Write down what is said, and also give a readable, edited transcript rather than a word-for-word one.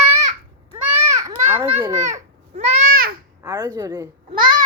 আরো জোরে, আরো জোরে।